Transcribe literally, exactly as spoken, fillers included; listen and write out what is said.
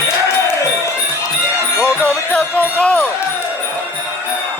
Go, go, Victor, go, go.